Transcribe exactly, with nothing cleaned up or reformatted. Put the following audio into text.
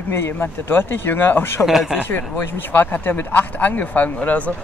Mir jemand, der deutlich jünger ausschaut als ich, wo ich mich frage, hat der mit acht angefangen oder so?